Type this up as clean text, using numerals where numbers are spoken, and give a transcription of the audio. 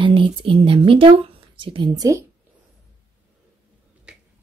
And it's in the middle, as you can see.